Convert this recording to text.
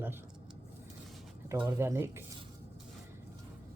এটা অর্গানিক।